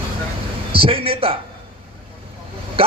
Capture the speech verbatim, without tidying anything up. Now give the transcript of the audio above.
সেই নেতা।